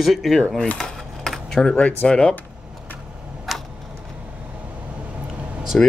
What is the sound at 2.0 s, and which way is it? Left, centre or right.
Speech, left.